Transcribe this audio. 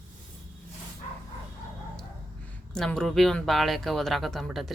ನಮ್ಮ ರೂಬಿ ಒಂದು ಭಾಳ ಯಾಕೆ ಒದ್ರಾಕತ್ತಂದ್ಬಿಟ್ಟೈತ್ರಿ.